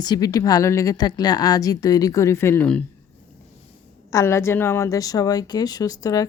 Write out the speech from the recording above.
রেসিপিটি ভালো লেগে থাকলে আজই তৈরি করে ফেলুন। আল্লাহ যেন আমাদের সবাইকে সুস্থ রাখে।